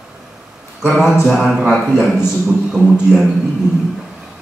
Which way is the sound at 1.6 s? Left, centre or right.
Centre.